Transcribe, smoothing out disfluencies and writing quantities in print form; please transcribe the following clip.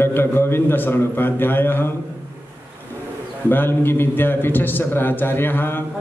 Doctor Govind Sharan उपाध्यायः, Valmiki विद्यापीठस्य प्राचार्यः।